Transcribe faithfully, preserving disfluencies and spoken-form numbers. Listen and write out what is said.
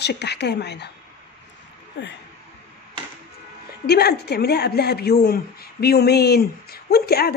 الكحكايه معانا. دي بقى انت تعمليها قبلها بيوم بيومين وانت قاعدة.